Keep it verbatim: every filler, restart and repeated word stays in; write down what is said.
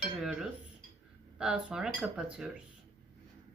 Sürüyoruz. Daha sonra kapatıyoruz.